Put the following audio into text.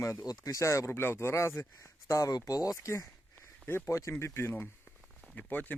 От кліща я обробляв два рази, ставив полоски і потім біпіном. І потім.